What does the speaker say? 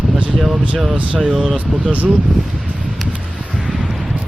Значить, я вам ще його раз покажу.